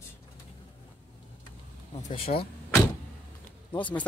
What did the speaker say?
Vamos fechar. Nossa, mas